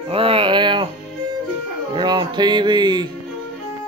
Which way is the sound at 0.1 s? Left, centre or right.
Right.